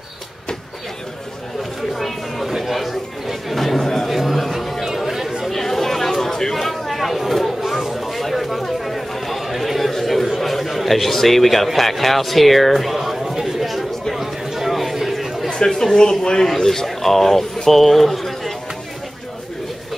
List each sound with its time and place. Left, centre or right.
2.0 s a sound: centre
2.5 s chatter: centre
3.6 s chatter: centre
5.5 s chatter: centre
10.2 s a man's voice: centre
13.2 s a sound: centre
15.5 s speech: centre
16.6 s speech: centre